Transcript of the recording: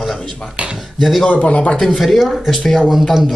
La misma. Ya digo que por la parte inferior estoy aguantando.